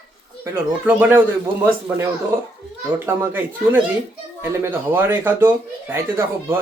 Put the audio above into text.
પેલો રોટલો બનાવ્યો તો એ બહુ મસ્ત બનાવ્યો હતો. રોટલામાં કંઈ થયું નથી, એટલે મેં તો હવારે ખાધો, રાતે તો આખો.